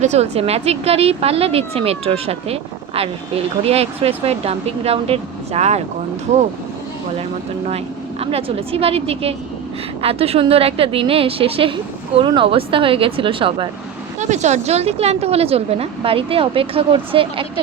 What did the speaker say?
চলছে ম্যাজিক গাড়ি, পাল্লা দিচ্ছে মেট্রোর সাথে। আর বেলঘরিয়া এক্সপ্রেসওয়ের ডাম্পিং গ্রাউন্ডের যার গন্ধ বলার মতন নয়। আমরা চলেছি বাড়ির দিকে। এত সুন্দর একটা দিনে শেষে করুণ অবস্থা হয়ে গেছিল সবার। তবে চটজলদি ক্লান্ত হলে চলবে না, বাড়িতে অপেক্ষা করছে একটা।